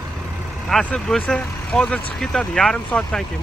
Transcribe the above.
Nasib bo'lsa hozir chiqib ketadi, yarim soatdan keyin.